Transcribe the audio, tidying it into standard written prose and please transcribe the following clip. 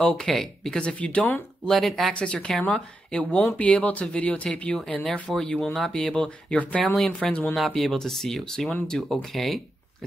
OK, because if you don't let it access your camera, it won't be able to videotape you, and therefore you will not be able, your family and friends will not be able to see you. So you want to do OK.